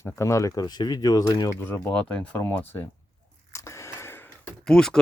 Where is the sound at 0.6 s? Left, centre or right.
Left.